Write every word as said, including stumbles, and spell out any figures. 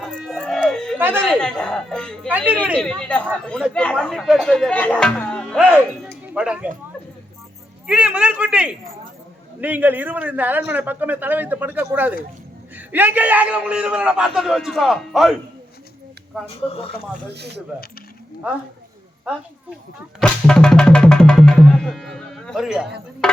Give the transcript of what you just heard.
கதறு, கண்ணீர் விடு. உனக்கு மன்னிப்பு என்பதே கிடையாது. ஏய், படங்க. இனி முதற்கொண்டு நீங்கள் இருவரும் இந்த அரண்மனை பக்கமே தலை வைத்து படுக்க கூடாது. எங்கே உங்களை இருவரும் பார்த்தது வச்சுக்கோ. ஐய், கண்ட சொந்தமா வெட்டிடுவேன். ஆ? ஆ? வருவியா?